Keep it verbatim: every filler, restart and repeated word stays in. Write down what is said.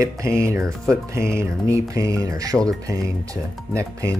Hip pain or foot pain or knee pain or shoulder pain to neck pain.